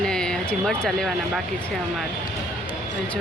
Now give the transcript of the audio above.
ને હજી મરચાં લેવાના બાકી છે અમારે. જો.